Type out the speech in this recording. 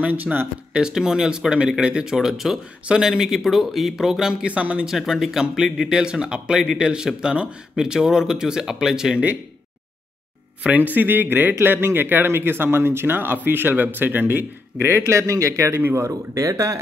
సంబంధించిన టెస్టిమోనియల్స్ కూడా మీరు ఇక్కడైతే చూడొచ్చు. సో నేను మీకు ఇప్పుడు ఈ ప్రోగ్రామ్కి సంబంధించినటువంటి complete details and apply details చెప్తాను. మీరు చివరి వరకు చూసి అప్లై చేయండి. ఫ్రెండ్స్, ఇది గ్రేట్ లెర్నింగ్ అకాడమీకి సంబంధించిన అఫీషియల్ వెబ్సైట్ అండి. Great learning academy వారు డేటా